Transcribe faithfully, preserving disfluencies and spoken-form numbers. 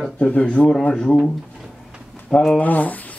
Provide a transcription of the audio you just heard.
De jour en jour, parlant.